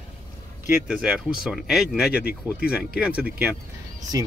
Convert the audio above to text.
2021. 4. hó 19-én.